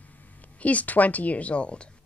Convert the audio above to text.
He's 20 years old.